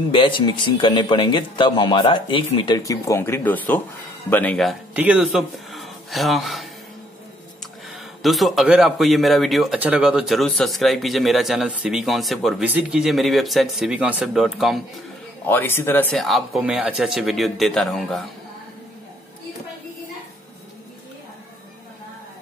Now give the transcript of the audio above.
Batch mixing करने पड़ेंगे, तब हमारा 1 metre cube concrete दोस्तों बनेगा। ठीक है दोस्तों। हाँ दोस्तों, अगर आपको ये मेरा वीडियो अच्छा लगा तो जरूर सब्सक्राइब कीजिए मेरा channel CV concept और विजिट कीजिए मेरी वेबसाइट cvconcept.com और इसी तरह से आपको मैं अच्छे अच्छे वीडियो देता रहूंगा।